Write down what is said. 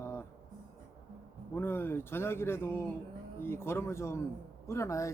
오늘 저녁이라도 이 거름을 좀 뿌려놔야.